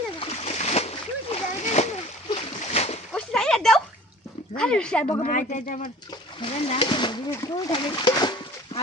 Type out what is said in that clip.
কইছি যাই দাও। আরে। আইতে আইতে আবার।